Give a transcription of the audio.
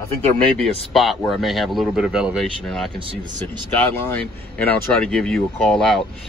I think there may be a spot where I may have a little bit of elevation and I can see the city skyline, and I'll try to give you a call out.